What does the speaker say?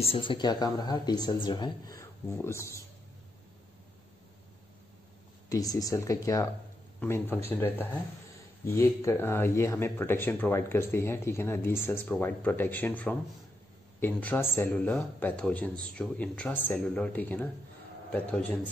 Sales का क्या काम रहा? टी सेल्स जो है वो टीसी सेल का क्या मेन फंक्शन रहता है? ये हमें प्रोटेक्शन प्रोवाइड करती है, ठीक है ना। These cells provide protection from intracellular pathogens, जो इंट्रासेलुलर, ठीक है ना, पैथोजेंस।